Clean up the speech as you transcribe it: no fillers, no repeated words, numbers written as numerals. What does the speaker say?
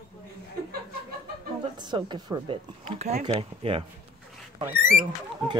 Well, let's soak it for a bit, okay? Okay, yeah. Too. Okay.